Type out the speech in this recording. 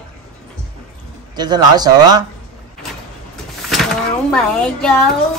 Cho xin lỗi sữa. Không mẹ chứ.